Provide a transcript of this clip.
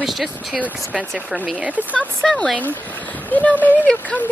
Was just too expensive for me. And if it's not selling, you know, maybe they'll come